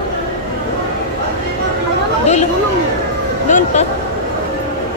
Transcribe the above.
Dulo. Doon pa.